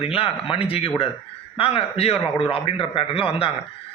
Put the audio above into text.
சரிங்களா, மணி ஜெயிக்கக்கூடாது, நாங்கள் விஜயவர்மா கொடுக்குறோம் அப்படின்ற பேட்டர்னில் வந்தாங்க.